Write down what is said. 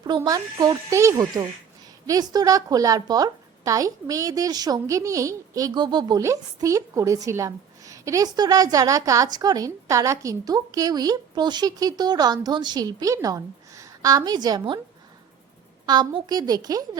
প্রমাণ করতেই হতো। রেস্তোরাঁ খোলার পর তাই মেয়েদের সঙ্গে নিয়েই এগোবো বলে স্থির করেছিলাম। রেস্তোরাঁয় যারা কাজ করেন তারা কিন্তু কেউই প্রশিক্ষিত রন্ধনশিল্পী নন। আমি যেমন আম্মুকে দেখে।